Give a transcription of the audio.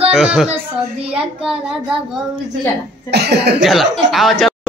में सदिया करा दा भौजी। चला आओ चल।